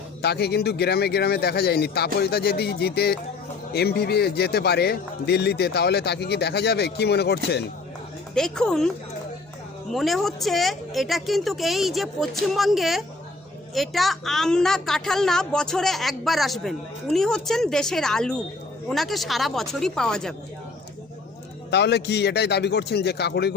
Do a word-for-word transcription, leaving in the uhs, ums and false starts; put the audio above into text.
তাকে কিন্তু গ্রামে গ্রামে দেখা যায়নি। তাপসদা যদি জিতে এমপি যেতে পারে দিল্লিতে, তাহলে তাকে কি দেখা যাবে, কি মনে করছেন? দেখুন, মনে হচ্ছে এটা কিন্তু এই যে পশ্চিমবঙ্গে এটা আম না কাঁঠাল না বছরে একবার আসবেন। উনি হচ্ছেন দেশের আলু, ওনাকে সারা বছরই পাওয়া যাবে। তাহলে কি এটাই দাবি করছেন যে কাকড়ি?